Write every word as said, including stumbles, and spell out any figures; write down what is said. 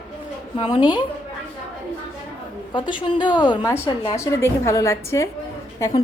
মামনি কত সুন্দর, মাশাআল্লাহ, আসলে দেখে ভালো লাগছে। এখন।